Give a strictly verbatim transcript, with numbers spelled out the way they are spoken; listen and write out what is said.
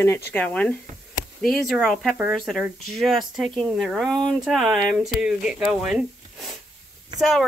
Spinach going. These are all peppers that are just taking their own time to get going. Celery.